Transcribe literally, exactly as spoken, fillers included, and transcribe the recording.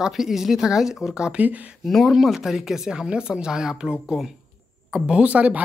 काफ़ी ईजिली था गाइज और काफ़ी नॉर्मल तरीके से हमने समझाया आप लोगों को। अब बहुत सारे भाई।